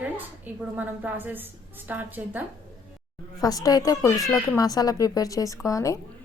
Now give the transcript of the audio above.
Friends, ఇప్పుడు మనం process start చేద్దాం. ఫస్ట్ అయితే పులుసులోకి మసాలా ప్రిపేర్ చేసుకోవాలి.